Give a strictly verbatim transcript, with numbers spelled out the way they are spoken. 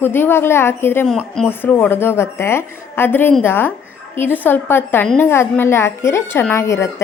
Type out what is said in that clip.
ಕುದಿಯುವಾಗಲೇ ಹಾಕಿದರೆ ಮೊಸರು ಒಡೆದೋಗತ್ತೆ. ಅದರಿಂದ ಇದು ಸ್ವಲ್ಪ ತಣ್ಣಗಾದ್ಮೇಲೆ ಹಾಕಿದರೆ ಚೆನ್ನಾಗಿರುತ್ತೆ.